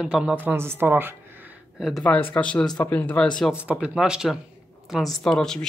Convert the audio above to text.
Tam na tranzystorach 2SK405, 2SJ115. Tranzystory oczywiście.